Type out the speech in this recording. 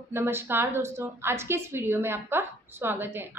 नमस्कार दोस्तों, आज के इस वीडियो में आपका स्वागत है।